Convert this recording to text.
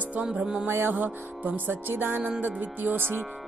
ત્વં બ્રહ્મમયઃ ત્વં સચ્ચિદાનંદ દ્વિતીયોસી.